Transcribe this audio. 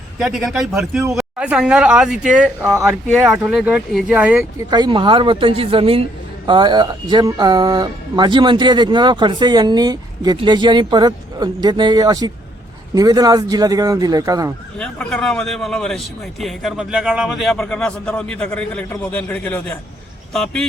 त्या ठिकाणी काही भरती वगैरे. काय सांगणार, आज इथे RPI Athawale गट हे जे आहे की काही महार वतनची जमीन जे माजी मंत्री आहेत एकनाथराव खडसे यांनी घेतल्याची आणि परत देत नाही अशी निवेदन आज जिल्हाधिकाऱ्यांना दिलंय, का सांगा? या प्रकरणामध्ये मला बऱ्याचशी माहिती आहे, कारण मधल्या काळामध्ये या प्रकरणासंदर्भात मी तक्रारी कलेक्टर महोदयांकडे केल्या होत्या. तापी.